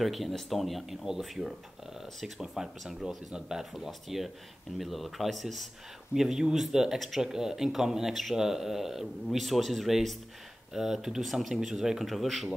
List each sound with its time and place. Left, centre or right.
0.0 s speech: centre
6.1 s speech: centre